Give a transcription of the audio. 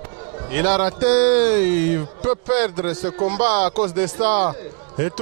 Il a raté, il peut perdre ce combat à cause de ça. Et